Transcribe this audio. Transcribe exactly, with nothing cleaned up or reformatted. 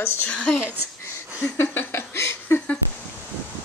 Let's try it.